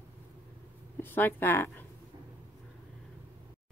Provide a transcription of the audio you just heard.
Just like that.